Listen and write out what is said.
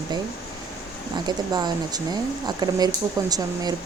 ఉంటాయి. నాకైతే బాగా నచ్చినాయి. అక్కడ మెరుపు కొంచెం మెరుపు.